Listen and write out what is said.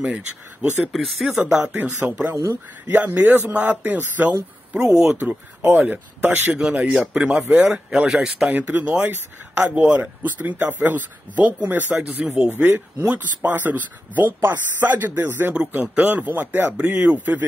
Você precisa dar atenção para um e a mesma atenção para o outro. Olha, tá chegando aí a primavera, ela já está entre nós. Agora, os trinca-ferros vão começar a desenvolver, muitos pássaros vão passar de dezembro cantando, vão até abril, fevereiro.